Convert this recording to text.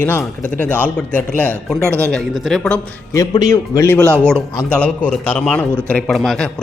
கிட்டத்தட்ட இந்த ஆல்பர்ட் தேட்டரில் கொண்டாடுதாங்க. இந்த திரைப்படம் எப்படியும் வெள்ளி விழா ஓடும். அந்த அளவுக்கு ஒரு தரமான ஒரு திரைப்படமாக.